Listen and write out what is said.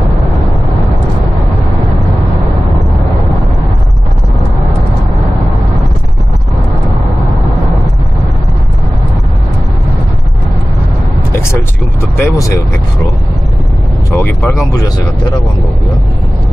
엑셀 지금부터 빼보세요. 100%. 저기 빨간불이라서 제가 떼라고 한 거고요.